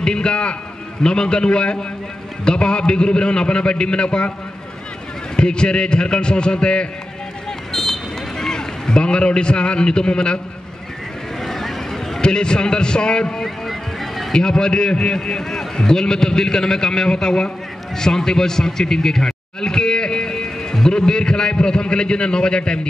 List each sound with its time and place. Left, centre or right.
0.0 s a man's voice: left
5.3 s a man's voice: left
7.7 s run: centre; by 10.4 s left
11.4 s a sound: centre
12.2 s a man's voice: left
13.7 s music: centre
14.3 s a man's voice: left
17.9 s a sound: centre